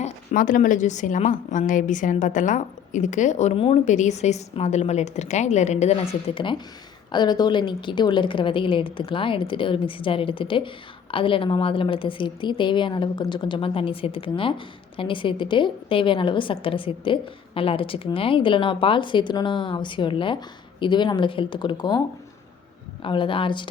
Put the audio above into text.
மாதுளம்பழ juice செய்யலாமா? வாங்க எப்படி செய்யலான்னு பார்த்தலாம். இதுக்கு ஒரு 3 பெரிய சைஸ் மாதுளம்பழம் எடுத்திருக்கேன். இதில் 2 தான் நான் சேர்த்துக்கிறேன். அதோட தோலை நீக்கிட்டு உள்ளே இருக்கிற விதைகளை எடுத்துக்கலாம். எடுத்துகிட்டு ஒரு மிக்ஸி ஜார் எடுத்துகிட்டு அதில் நம்ம மாதுளம்பழத்தை சேர்த்து தேவையான அளவு கொஞ்சம் கொஞ்சமாக தண்ணி சேர்த்துக்குங்க. தண்ணி சேர்த்துட்டு தேவையான அளவு சர்க்கரை சேர்த்து நல்லா அரைச்சிக்குங்க. இதில் நம்ம பால் சேர்த்தணுன்னு அவசியம் இல்லை, இதுவே நம்மளுக்கு ஹெல்த்து கொடுக்கும். அவ்வளோதான், அரைச்சிட்டு.